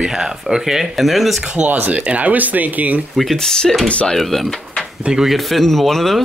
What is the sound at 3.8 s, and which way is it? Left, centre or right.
Speech, left.